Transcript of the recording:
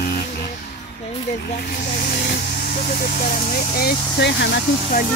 داریم لذت می‌بریم. دو تا دخترموی عشق، جای همتون خالی.